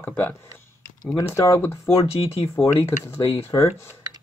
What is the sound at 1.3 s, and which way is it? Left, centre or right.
Speech, left.